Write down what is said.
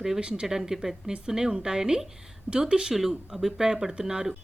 ప్రవేశించడానికి ప్రయత్నిస్తూనే ఉంటాయని జ్యోతిష్యులు అభిప్రాయపడుతున్నారు.